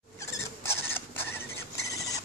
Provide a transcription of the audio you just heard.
(no speech)